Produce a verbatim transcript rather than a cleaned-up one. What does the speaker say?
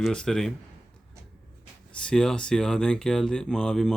Göstereyim. Siyah siyaha denk geldi. Mavi mavi.